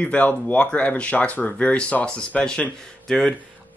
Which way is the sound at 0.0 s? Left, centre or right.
Centre.